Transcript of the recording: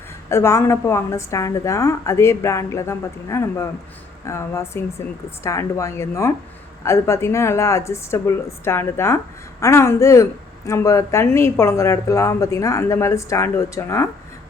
அது வாங்கினப்போ வாங்கின ஸ்டாண்டு தான். அதே பிராண்டில் தான் பார்த்திங்கன்னா நம்ம வாஷிங் மிஷினுக்கு ஸ்டாண்டு வாங்கியிருந்தோம். அது பார்த்திங்கன்னா நல்லா அட்ஜஸ்டபுள் ஸ்டாண்டு தான். ஆனால் வந்து நம்ம தண்ணி புழங்குற இடத்துலலாம் பார்த்திங்கன்னா அந்த மாதிரி ஸ்டாண்டு வச்சோன்னா.